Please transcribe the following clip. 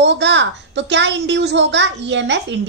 होगा तो क्या इंड्यूस होगा? ईएमएफ।